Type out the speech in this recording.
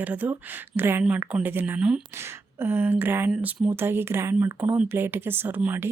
ಇರೋದು ಗ್ರೈಂಡ್ ಮಾಡ್ಕೊಂಡಿದ್ದೀನಿ ನಾನು. ಸ್ಮೂತಾಗಿ ಗ್ರೈಂಡ್ ಮಾಡ್ಕೊಂಡು ಒಂದು ಪ್ಲೇಟಿಗೆ ಸರ್ವ್ ಮಾಡಿ.